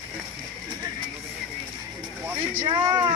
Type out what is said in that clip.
Good job.